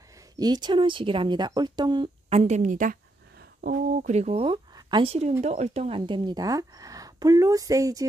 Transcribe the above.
2,000원씩이랍니다. 올동 안됩니다. 그리고 안시리움도 올동 안됩니다. 블루 세이지.